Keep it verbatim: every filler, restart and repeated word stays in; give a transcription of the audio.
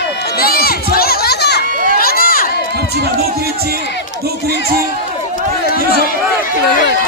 마지막 십 초. 갑시다. No clinch, no clinch. 계속.